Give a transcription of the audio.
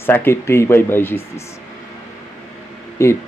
Sa ke peyi pral bay jistis. E.